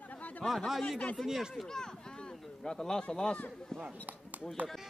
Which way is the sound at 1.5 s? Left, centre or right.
Centre.